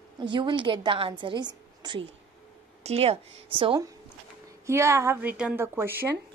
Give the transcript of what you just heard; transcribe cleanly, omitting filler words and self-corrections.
You will get the answer is 3. Clear? So here I have written the question.